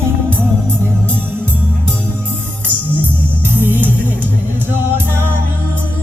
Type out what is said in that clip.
행복해. 지금도 나는.